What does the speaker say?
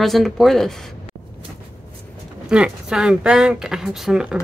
Resin to pour this. Alright, so I'm back. I have some